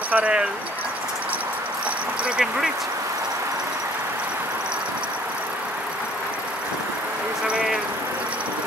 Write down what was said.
Cruzar el Brooklyn Bridge. Ahí se ve el